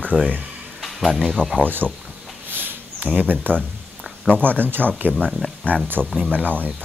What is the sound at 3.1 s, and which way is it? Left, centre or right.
Speech, right.